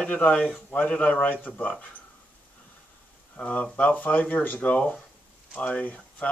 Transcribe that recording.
Why did I write the book? About 5 years ago, I found